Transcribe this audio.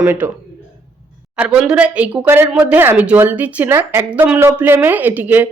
Tomato. আর বন্ধুরা, এই কুকারের মধ্যে আমি জল দিচ্ছি না, একদম লো ফ্লেমে এটিকে।